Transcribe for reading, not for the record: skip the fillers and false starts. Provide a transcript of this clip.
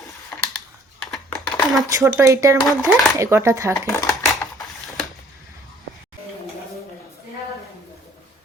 আমার ছোট এটার মধ্যে এ কটা থাকে।